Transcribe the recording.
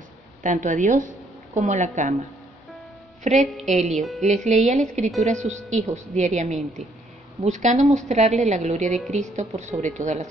Tanto a Dios como a la cama. Fred Elliot les leía la escritura a sus hijos diariamente, buscando mostrarle la gloria de Cristo por sobre todas las